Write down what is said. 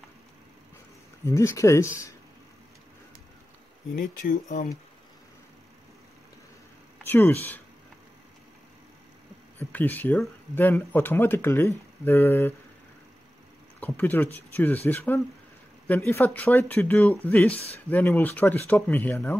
In this case, you need to choose a piece here. Then automatically the computer chooses this one. Then if I try to do this, then it will try to stop me here now.